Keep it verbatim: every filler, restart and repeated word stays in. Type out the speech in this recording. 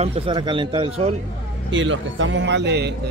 A empezar a calentar el sol y los que estamos mal de, de